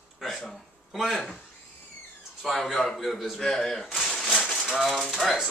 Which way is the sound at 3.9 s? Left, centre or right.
Centre.